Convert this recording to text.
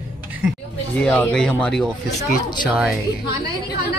ये आ गई हमारी ऑफिस की चाय।